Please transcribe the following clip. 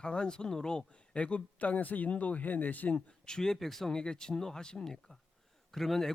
강한 손으로 애굽 땅에서 인도해 내신 주의 백성에게 진노하십니까? 그러면